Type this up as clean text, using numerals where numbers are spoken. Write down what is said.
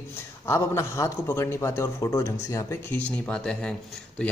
आप अपना हाथ को पकड़ नहीं पाते और फोटो ढंग से यहाँ पे खींच नहीं पाते हैं। तो।